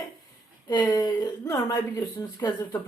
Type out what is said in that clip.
Normal biliyorsunuz ki hazır.